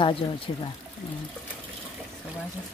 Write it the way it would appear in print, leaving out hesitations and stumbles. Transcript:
하죠, 제가. 예. 수고하셨습니다.